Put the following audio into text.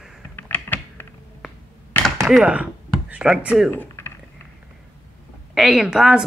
Yeah, strike two. Hey, impossible.